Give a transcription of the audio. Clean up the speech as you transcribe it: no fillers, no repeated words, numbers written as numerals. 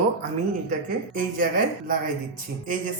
আমি এটাকে এই জায়গায় লাগাই দিচ্ছি। এই যে।